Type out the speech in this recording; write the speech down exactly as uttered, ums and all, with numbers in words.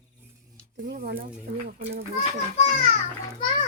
তুমি বলো, তুমি কখনো বুঝতে পারছো।